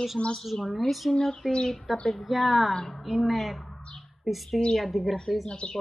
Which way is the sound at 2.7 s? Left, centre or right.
Centre.